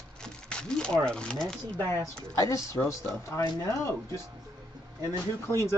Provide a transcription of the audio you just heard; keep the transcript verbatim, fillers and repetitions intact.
You are a messy bastard. I just throw stuff. I know. Just, and then who cleans up?